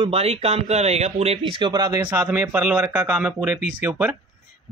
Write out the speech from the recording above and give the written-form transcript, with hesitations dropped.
बारीक काम का रहेगा पूरे पीस के ऊपर। आप देखें साथ में पर्ल वर्क का काम है पूरे पीस के ऊपर।